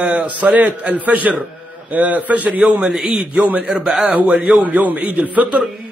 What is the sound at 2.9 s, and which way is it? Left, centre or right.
Speech, centre.